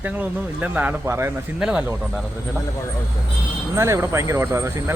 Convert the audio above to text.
മാറ്റങ്ങളൊന്നും ഇല്ലെന്നാണ് പറയുന്നത്. പക്ഷെ ഇന്നലെ നല്ല ഓട്ടം ഉണ്ടായിരുന്നു സുരേഷ് ചേട്ടാ. ഇന്നലെ ഇവിടെ ഭയങ്കര ഓട്ടമായിരുന്നു. പക്ഷെ ഇന്നലെ.